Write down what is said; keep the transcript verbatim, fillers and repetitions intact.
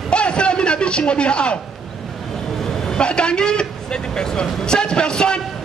Oyo esalami na Beach Ngobila awa, bakangi sept personnes.